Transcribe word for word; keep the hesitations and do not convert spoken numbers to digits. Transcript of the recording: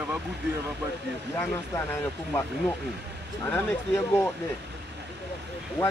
Have a good day, have a bad day. You understand? And you come back nothing. And the next day you go out there. One.